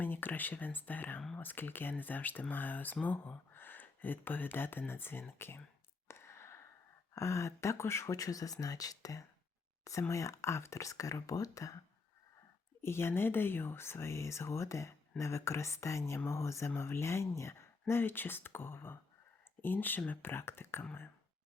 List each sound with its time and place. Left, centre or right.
0.0 s speech: left
6.1 s a sound: left
7.2 s speech: left
12.8 s speech: left